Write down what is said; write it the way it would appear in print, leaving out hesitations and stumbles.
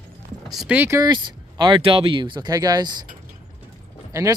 Speakers are W's, okay, guys? And there's